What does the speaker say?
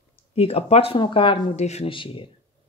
Die ik apart van elkaar moet differentiëren.